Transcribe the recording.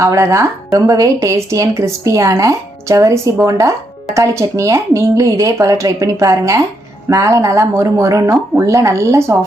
அவ்வளோதான், ரொம்பவே tasty and கிறிஸ்பியான ஜவ்வரிசி போண்டா தக்காளி சட்னியை நீங்களும் இதே போல் ட்ரை பண்ணி பாருங்கள். மேலே நல்லா மொறு மொறுன்னும் உள்ளே நல்லா சாஃப்ட்.